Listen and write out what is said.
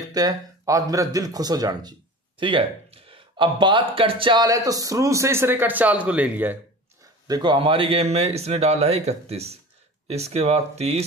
देखते हैं, आज मेरा दिल खुश हो जाना चाहिए, ठीक है। अब बात कटचाल है तो शुरू से इसने कटचाल को ले लिया है। देखो हमारी गेम में इसने डाला है 31, इसके बाद 30।